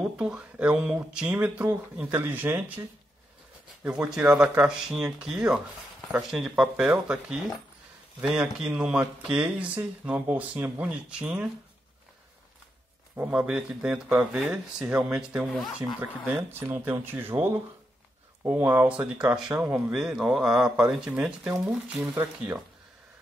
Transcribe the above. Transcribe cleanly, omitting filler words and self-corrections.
É um multímetro inteligente. Eu vou tirar da caixinha aqui, ó. Caixinha de papel, tá aqui. Vem aqui numa case, numa bolsinha bonitinha. Vamos abrir aqui dentro para ver se realmente tem um multímetro aqui dentro, se não tem um tijolo ou uma alça de caixão, vamos ver. Aparentemente tem um multímetro aqui, ó.